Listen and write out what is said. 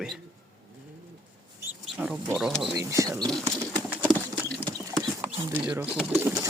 আরো বড় হবে ইনশাল্লাহ। দুই জোড়া কবুতর।